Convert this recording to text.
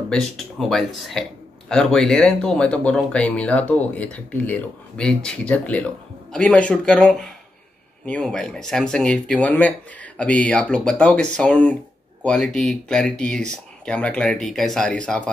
Best mobiles है। अगर कोई ले रहे हैं तो मैं तो बोल रहा हूँ कहीं मिला तो A30 ले लो, बेझिझक ले लो। अभी मैं शूट कर रहा हूँ न्यू मोबाइल में, सैमसंग A51 में। अभी आप लोग बताओ कि sound quality, clarity, camera clarity कैसा आ रही है, साफ।